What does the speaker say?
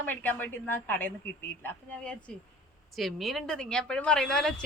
മേടിക്കാൻ പോയിട്ട് ഇന്ന് ആ കടയിൽ നിന്ന് കിട്ടിയിട്ടില്ല. അപ്പൊ ഞാൻ വിചാരിച്ചു ചെമ്മീനുണ്ട്, നിങ്ങൾ എപ്പോഴും പറയുന്ന പോലെ.